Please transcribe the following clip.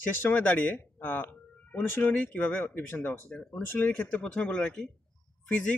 শেষ সময় দাঁড়িয়ে অনুশীলনী কীভাবে রিভিশন দেওয়া উচিত। অনুশীলনীর ক্ষেত্রে প্রথমে বলে রাখি, ফিজিক্স।